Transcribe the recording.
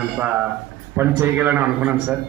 అంత పని చేయగలని అనుకున్నాను సార్.